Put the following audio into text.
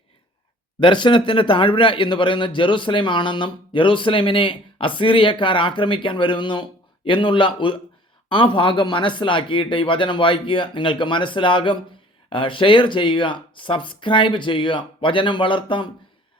ദർശനത്തിന്റെ താഴ്വര എന്ന് പറയുന്നത് ജെറൂസലേം ആണെന്നും ജെറൂസലേമിനെ അസീറിയക്കാർ ആക്രമിക്കാൻ വരുന്നു എന്നുള്ള ആ ഭാഗം മനസ്സിലാക്കിയിട്ട് ഈ വചനം വായിക്കുക, നിങ്ങൾക്ക് മനസ്സിലാകും. ഷെയർ ചെയ്യുക, സബ്സ്ക്രൈബ് ചെയ്യുക, വചനം വളർത്താം.